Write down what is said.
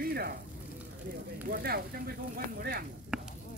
นี่ล่ะ ตรวจแล้วจังไปส่งเพิ่นมื้อแลง